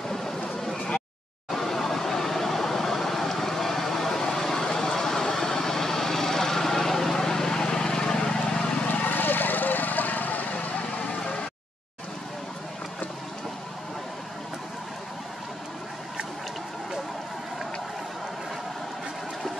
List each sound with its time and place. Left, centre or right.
0.7 s a sound: left
1.5 s vehicle: centre; by 8.8 s left
9.0 s vehicle: left